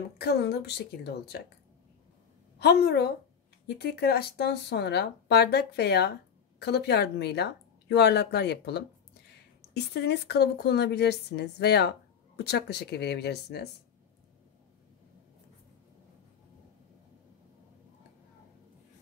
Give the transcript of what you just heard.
Kalınlığı bu şekilde olacak. Hamuru yeteri kadar açtıktan sonra bardak veya kalıp yardımıyla yuvarlaklar yapalım. İstediğiniz kalıbı kullanabilirsiniz veya bıçakla şekil verebilirsiniz.